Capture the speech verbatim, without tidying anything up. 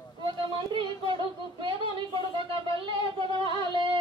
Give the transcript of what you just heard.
ఒక మంత్రి కొడుకు పేదోని కొడుకు ఒక బల్లే చదవాలే.